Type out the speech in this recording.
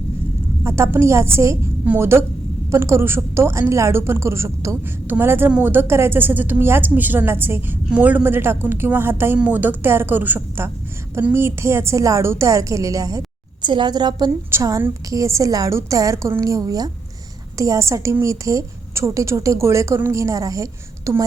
आता आपण याचे मोदक पण करू शकतो आणि लाडू पण करू शकतो. तुम्हाला जर मोदक करायचे असेल तर तुम्ही याच मिश्रणाचे मोल्डमध्ये टाकून किंवा हाताने मोदक तयार करू शकता, पण मी इथे याचे लाडू तयार केलेले आहेत. चला तर आपण छान की असे लाडू तयार करून घेऊया. तर यासाठी मी इथे छोटे छोटे गोळे करून घेणार आहे. तुम्हाला.